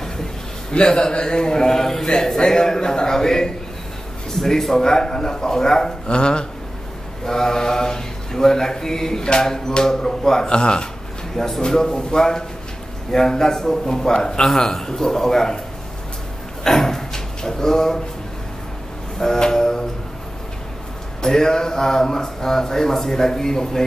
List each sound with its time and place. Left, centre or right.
0.0 s a sound: centre
0.7 s mantra: left
6.0 s speech: left
7.2 s mantra: centre
11.3 s mantra: centre
16.6 s speech: centre
19.1 s mantra: centre
21.2 s mantra: centre